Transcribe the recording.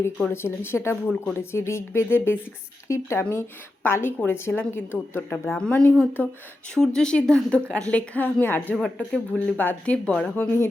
করেছিলেন, সেটা ভুল করেছি। ঋগ্বেদের বেসিক স্ক্রিপ্ট আমি পালি করেছিলাম, কিন্তু উত্তরটা ব্রাহ্মণই হতো। সূর্য সিদ্ধান্ত কার লেখা, আমি আর্যভট্টকে ভুল বাদ দিয়ে বরাহমিহির।